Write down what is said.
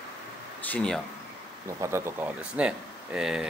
シニアの方とかはですね、